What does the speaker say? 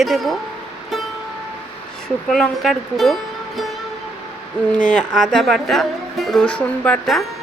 দেব শুকনো লঙ্কার গুঁড়ো, আদা বাটা, রসুন বাটা।